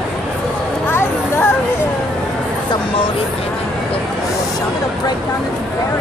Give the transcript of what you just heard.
I love him. I'm gonna break down and embarrass.